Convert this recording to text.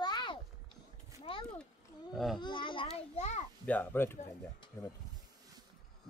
بیا، برو تو بخیر، بیا.